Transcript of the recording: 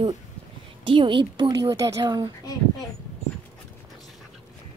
Do you eat booty with that tongue?